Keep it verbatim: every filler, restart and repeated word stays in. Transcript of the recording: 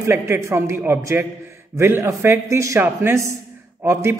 Reflected from the object will affect the sharpness of the